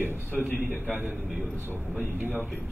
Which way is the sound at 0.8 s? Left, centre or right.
Right.